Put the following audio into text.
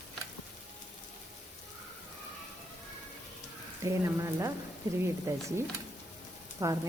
முட்டையை நம்ம நல்லா திருவி எடுத்தாச்சு. பாருங்கள்.